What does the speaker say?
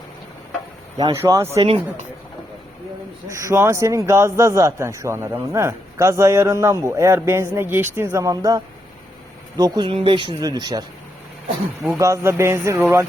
Yani şu an senin gazda zaten şu an araban, değil mi? Gaz ayarından bu. Eğer benzine geçtiğin zaman da 9500'e düşer. Bu gazla benzin rolanti.